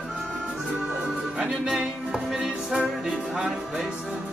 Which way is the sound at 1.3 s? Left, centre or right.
Centre.